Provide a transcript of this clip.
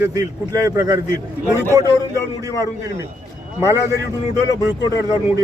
देईल, कुठल्याही प्रकारे देईल. भुईकोटवरून जाऊन उडी मारून देईल मी. मला जरी उठून उठवलं, भुईकोटवर जाऊन उडी.